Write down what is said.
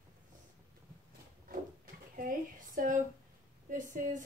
Okay, so this is